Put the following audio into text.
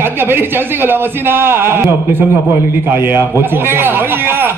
緊嘅，俾啲掌聲佢兩個先啦。你使唔使我幫你拎呢架嘢啊？我知。 OK 啊，可以噶。